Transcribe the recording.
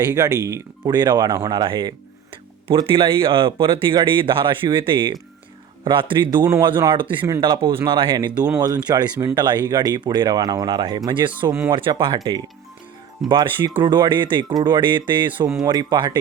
ही गाडी पुढे रवाना होणार आहे. परत ही गाडी धाराशिव येथे रात्री 2 वाजून 38 मिनिटाला पोहोचणार आहे आणि 2 वाजून 40 मिनिटाला ही गाडी पुढे रवाना होणार आहे, म्हणजे सोमवारच्या पहाटे. बार्शी कुर्डुवाडी येथे सोमवारी पहाटे.